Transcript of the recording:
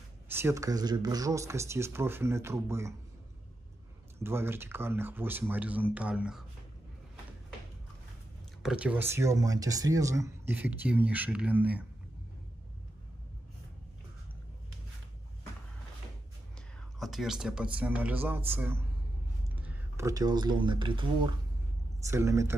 Сетка из ребер жесткости из профильной трубы. 2 вертикальных, 8 горизонтальных. Противосъемы, антисрезы эффективнейшей длины. Отверстия под сигнализацию. Противовзломный притвор. Цельнометаллический.